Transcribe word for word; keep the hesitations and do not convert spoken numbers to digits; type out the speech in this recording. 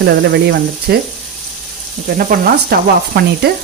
அதில் வெளியே வந்துருச்சு. இப்போ என்ன பண்ணலாம், ஸ்டவ் ஆஃப் பண்ணிவிட்டு.